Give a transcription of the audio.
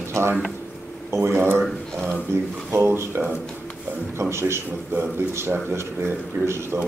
Time OER being proposed. In conversation with the legal staff yesterday, it appears as though